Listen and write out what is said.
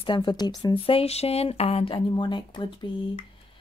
Stand for deep sensation, and a mnemonic would be